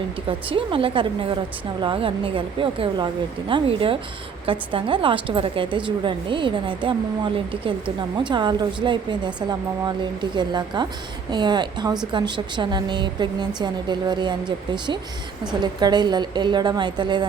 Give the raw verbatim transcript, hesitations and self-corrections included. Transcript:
ఇంటికి వచ్చి మళ్ళీ కరీంనగర్ వచ్చిన వ్లాగ్ అన్నీ కలిపి ఒకే వ్లాగ్ పెట్టిన. వీడియో ఖచ్చితంగా లాస్ట్ వరకు అయితే చూడండి. ఈడనైతే అమ్మమ్మ వాళ్ళ ఇంటికి వెళ్తున్నాము. చాలా రోజులు అయిపోయింది అసలు అమ్మమ్మ వాళ్ళ ఇంటికి వెళ్ళాక. హౌస్ కన్స్ట్రక్షన్ అని, ప్రెగ్నెన్సీ అని, డెలివరీ అని చెప్పేసి అసలు ఎక్కడ వెళ్ళ వెళ్ళడం అవుతలేదు.